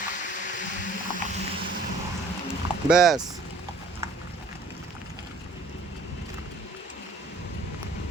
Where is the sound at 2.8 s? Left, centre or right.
Centre.